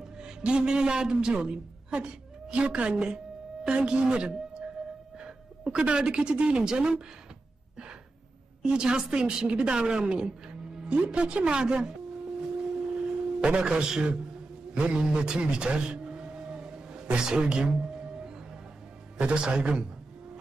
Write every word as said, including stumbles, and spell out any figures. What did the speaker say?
Giyinmene yardımcı olayım. Hadi. Yok anne, ben giyinirim. O kadar da kötü değilim canım. İyice hastaymışım gibi davranmayın. İyi peki madem. Ona karşı ne minnetim biter, ne sevgim, ne de saygım.